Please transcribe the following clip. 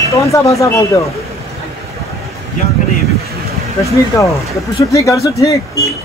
कौन सा भाषा बोलते हो? यहाँ का नहीं है, कश्मीर का हो। तो पुशु ठीक, घर से ठीक?